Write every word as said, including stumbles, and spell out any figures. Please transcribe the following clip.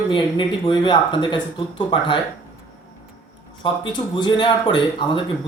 Magnetic ওয়েভে আপনাদের কাছে তথ্য পাঠায়। সব কিছু বুঝে নেওয়ার পরে আমাদেরকে।